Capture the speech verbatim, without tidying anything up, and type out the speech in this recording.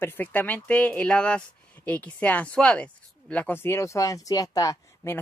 perfectamente heladas eh, que sean suaves. Las considero suaves en sí hasta menos.